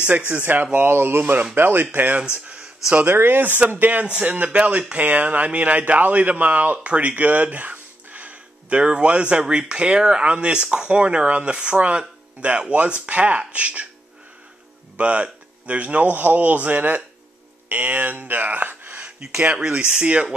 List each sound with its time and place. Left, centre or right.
0.3 s a man's voice: right
0.7 s speech: right
1.2 s a man's voice: right
2.3 s a sound: right
3.1 s a man's voice: right
4.1 s speech: right
15.0 s a man's voice: right